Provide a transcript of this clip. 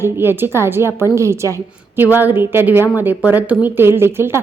याची काळजी आपण घ्यायची आहे. किंवा अगदी त्या दिव्यामध्ये परत तुम्ही तेल देखील टाकू.